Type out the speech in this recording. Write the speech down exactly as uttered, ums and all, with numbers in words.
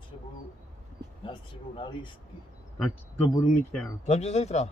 Potřebuju na středu na lístky. Tak to budu mít já. Takže zítra.